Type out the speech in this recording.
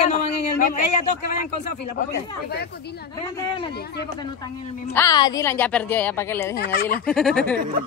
No van en el mismo. Ellas dos que vayan con Sofi, la voy a poner. Véanse, Emily. Sí, porque no están en el mismo. Ah, Dylan ya perdió, ya para que le dejen a Dylan.